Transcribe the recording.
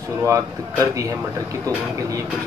शुरुआत कर दी है मटर की, तो उनके लिए कुछ।